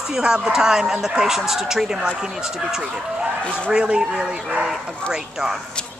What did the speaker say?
You have the time and the patience to treat him like he needs to be treated. He's really, really, really a great dog.